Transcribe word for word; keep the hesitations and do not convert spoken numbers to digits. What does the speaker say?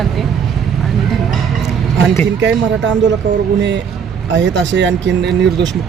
आणि धन्यवाद. आणखीन काही मराठा आंदोलकावर गुन्हे आहेत असे आणखीन निर्दोष?